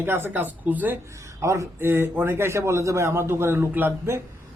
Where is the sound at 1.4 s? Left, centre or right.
Right.